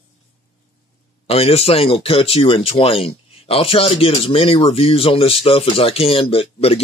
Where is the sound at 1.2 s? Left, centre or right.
Left.